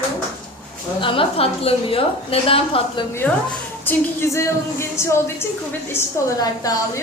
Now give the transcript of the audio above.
Ama patlamıyor. Neden patlamıyor? Çünkü yüzey alanı geniş olduğu için kuvvet eşit olarak dağılıyor.